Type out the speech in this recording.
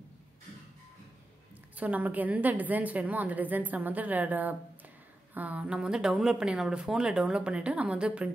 So நமக்கு எந்த designs வேணுமோ அந்த டிசைன்ஸ் நம்ம வந்து டவுன்லோட் பண்ணி நம்மளோட ஃபோனில் டவுன்லோட் பண்ணிவிட்டு நம்ம வந்து பிரிண்ட்.